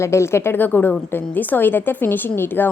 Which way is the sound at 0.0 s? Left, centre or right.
Left.